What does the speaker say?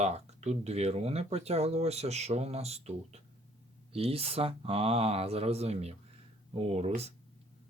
Так, тут дві руни потяглося. Що у нас тут? Іса. А, зрозумів. Урус.